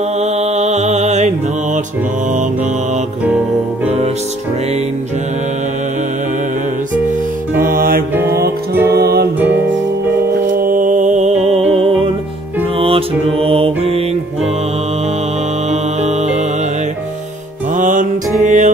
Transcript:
I not long ago were strangers. I walked alone, not knowing why, until